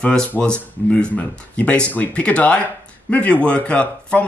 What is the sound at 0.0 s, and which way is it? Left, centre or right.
Speech, centre.